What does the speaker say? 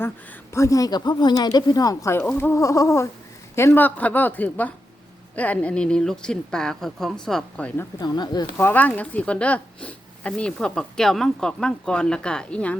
พ่อใหญ่กับพ่อใหญ่ได้อพี่น้องข่อยโอ้ยเห็นบ่ข่อยเว้าถูกบ่ เอออันนี้นี่ลูกชิ้นปลาข่อยของสอบข่อยเนาะพี่น้องเนาะเออขอว่างจังซี่ก่อนเด้อ อันนี้พวกปักแก้วมังกอกมังกรแล้วก็อีหยัง